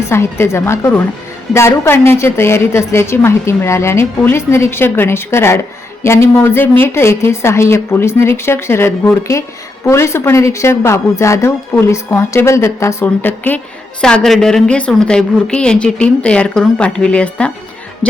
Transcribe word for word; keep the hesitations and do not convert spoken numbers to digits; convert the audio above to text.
साहित्य जमा करून दारू काढण्याच्या तयारीत असल्याची माहिती मिळाल्याने पोलीस निरीक्षक गणेश कराड यांनी मौजे मेठ येथे सहाय्यक पोलीस निरीक्षक शरद घोडके, पोलीस उपनिरीक्षक बाबू जाधव, पोलीस कॉन्स्टेबल दत्ता सोनटक्के, सागर डरंगे, सोनुताई भुरके यांची टीम तयार करून पाठविली असता.